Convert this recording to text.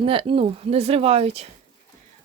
Не, ну, не зривають.